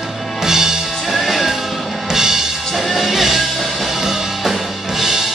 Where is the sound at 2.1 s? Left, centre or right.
Centre.